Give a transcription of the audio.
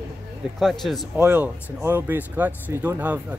The clutch is oil, it's an oil-based clutch, so you don't have a